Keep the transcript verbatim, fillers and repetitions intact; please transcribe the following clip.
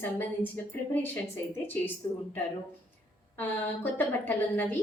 సంబంధించిన ప్రిపరేషన్స్ అయితే చేస్తూ ఉంటారు. కొత్త బట్టలు అన్నవి.